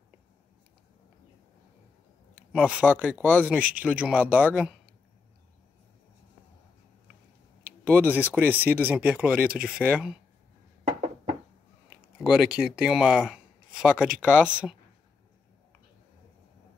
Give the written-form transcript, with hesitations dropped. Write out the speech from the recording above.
Uma faca aí quase no estilo de uma adaga. Todas escurecidas em percloreto de ferro. Agora aqui tem uma faca de caça.